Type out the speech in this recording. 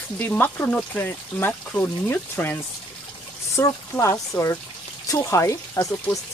The macronutrients surplus or too high as opposed